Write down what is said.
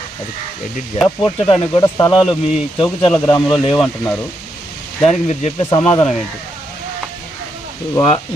అది ఎడిట్ పూడ్చడానికి కూడా స్థలాలు మీ చౌకిచర్ల గ్రామంలో లేవంటున్నారు. దానికి మీరు చెప్పే సమాధానం ఏంటి?